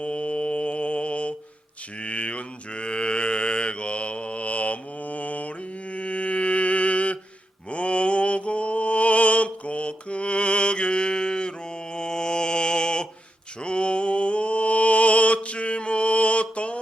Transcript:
지은 죄가 아무리 무겁고 크기로 주 얻지 못하여도.